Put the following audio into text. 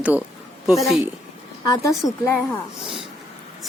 तो पपी. आता सुकलाय हा.